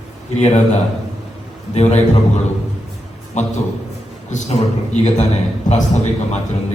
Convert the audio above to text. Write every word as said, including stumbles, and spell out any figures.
ಹಿರಿಯರಾದ ದೇವರಾಯ ಪ್ರಭುಗಳು ಮತ್ತು ಕೃಷ್ಣ ಭಟ್ರು ಈಗ ತಾನೇ ಪ್ರಾಸ್ತಾವಿಕ ಮಾತಿನೊಂದಿಗೆ.